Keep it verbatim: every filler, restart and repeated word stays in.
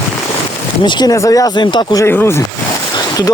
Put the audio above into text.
Мішки не зав'язуємо, так уже і грузимо. Туди.